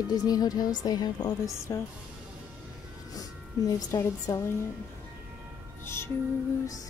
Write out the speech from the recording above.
Disney hotels, they have all this stuff. And they've started selling it. Shoes.